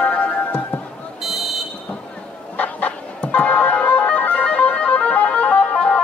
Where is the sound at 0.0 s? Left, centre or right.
Left.